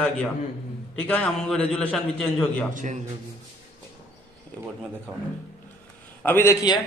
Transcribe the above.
आ गया, ठीक है, हम लोग रेजुलेशन भी चेंज हो गया, चेंज हो गया। ये बोर्ड में देखा अभी देखिए।